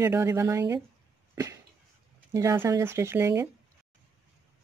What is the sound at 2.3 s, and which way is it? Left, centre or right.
Speech, centre.